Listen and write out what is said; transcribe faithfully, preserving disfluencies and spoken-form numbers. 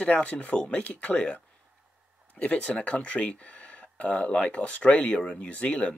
It out in full. Make it clear. If it's in a country uh, like Australia or New Zealand,